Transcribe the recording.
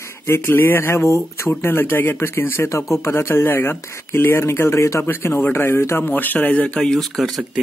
एक लेयर है वो छूटने लग जाएगी आपकी स्किन से, तो आपको पता चल जाएगा कि लेयर निकल रही है, तो आपकी skin over dry हो रही है, तो आप मॉइस्चराइजर का यूज कर सकते हैं।